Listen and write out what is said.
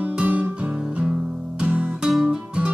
(no speech)